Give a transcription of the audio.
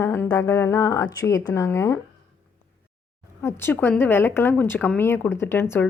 அந்த அகலெல்லாம் அச்சு ஏற்றுனாங்க. அச்சுக்கு வந்து விளக்கெல்லாம் கொஞ்சம் கம்மியாக கொடுத்துட்டேன்னு சொல்லிட்டு.